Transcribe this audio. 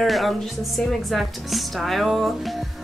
Just the same exact style.